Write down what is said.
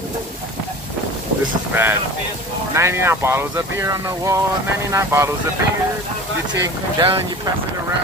This is bad. 99 bottles of beer on the wall, 99 bottles of beer. You take them down, you pass it around.